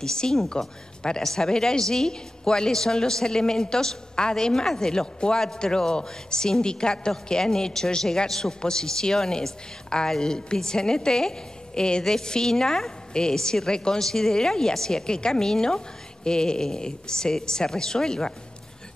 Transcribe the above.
25, para saber allí cuáles son los elementos, además de los 4 sindicatos que han hecho llegar sus posiciones al PIT-CNT, defina si reconsidera y hacia qué camino se resuelva.